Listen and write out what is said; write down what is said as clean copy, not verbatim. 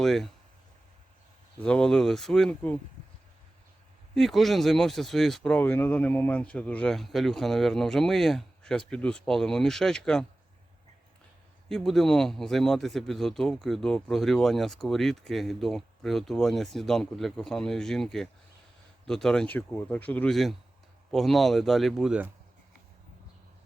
Завалили свинку. І кожен займався своєю справою. На даний момент зараз вже калюха, мабуть, вже миє. Зараз піду спалимо мішечка. І будемо займатися підготовкою до прогрівання сковорідки і до приготування сніданку для коханої жінки до таранчуку. Так що, друзі, погнали, далі буде.